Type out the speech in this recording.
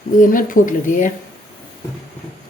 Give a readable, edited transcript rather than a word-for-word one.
มื้ออื่นวันพุธเหรอเด้